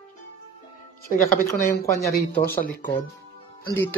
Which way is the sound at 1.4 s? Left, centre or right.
Centre.